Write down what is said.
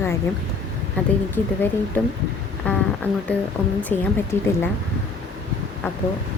കാര്യം. അതെനിക്ക് ഇതുവരെയായിട്ടും അങ്ങോട്ട് ഒന്നും ചെയ്യാൻ പറ്റിയിട്ടില്ല. അപ്പോൾ.